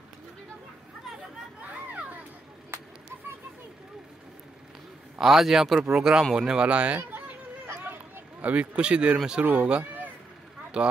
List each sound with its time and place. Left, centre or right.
5.2 s a man's voice: centre; by 7.0 s right
7.0 s a sound: right
8.4 s speech: right
9.4 s speech: right
10.8 s speech: right